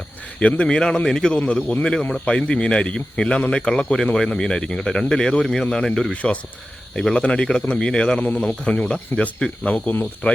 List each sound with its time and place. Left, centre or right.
0.3 s speech: centre
8.2 s speech: left